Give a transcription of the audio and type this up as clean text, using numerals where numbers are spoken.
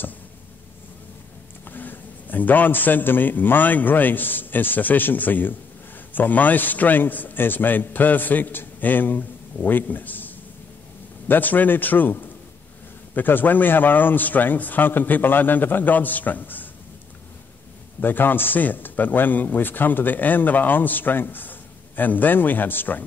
And God said to me, my grace is sufficient for you, for my strength is made perfect in weakness. That's really true. Because when we have our own strength, how can people identify God's strength? They can't see it. But when we've come to the end of our own strength, and then we have strength,